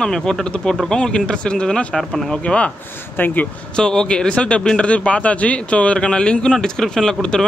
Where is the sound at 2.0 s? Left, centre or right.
Centre.